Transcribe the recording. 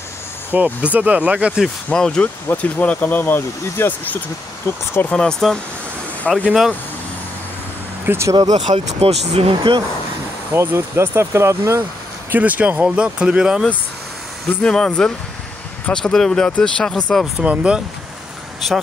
Xo'p, bizada logotip mavjud va telefon raqamlari mavjud. Ideas 3.9 korxonasidan original pechkalarda xarid qilib qolishingiz mumkin. Hozir dastavkalarni kelishgan holda qilib beramiz. Bizning manzil Qashqadaryo viloyati Shahrisabz tumanida.